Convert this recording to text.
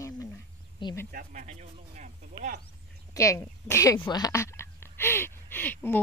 มันว่า นี่มัน จับหมาโยนลงน้ำซะบ่ แกล้งหมา หมู